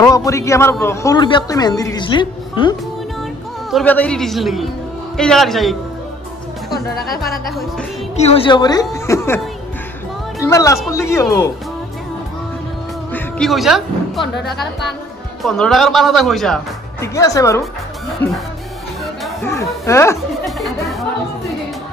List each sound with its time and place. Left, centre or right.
0.1 s a man's voice: centre
3.7 s speech: centre
7.2 s speech: centre
8.2 s a man's voice: centre
10.4 s a man's voice: centre
13.1 s a man's voice: centre
14.2 s speech: left
15.4 s speech: centre